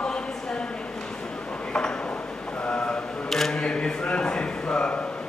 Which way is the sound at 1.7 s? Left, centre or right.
Centre.